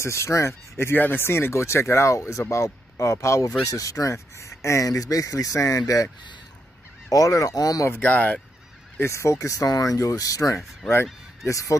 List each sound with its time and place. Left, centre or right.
0.0 s speech: left
7.1 s speech: left
8.0 s fowl: left
9.0 s speech: left